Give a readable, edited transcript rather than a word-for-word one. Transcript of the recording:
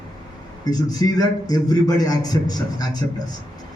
We should see that everybody accepts us.